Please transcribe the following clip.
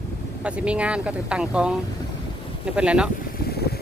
เขาสิมีงานก็จะตั้งกอง นี่เพิ่นแหละเนาะ.